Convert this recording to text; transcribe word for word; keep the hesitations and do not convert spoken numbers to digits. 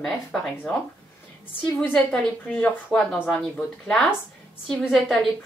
F par exemple. Si vous êtes allé plusieurs fois dans un niveau de classe, si vous êtes allé